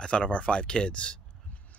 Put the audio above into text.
I thought of our 5 kids.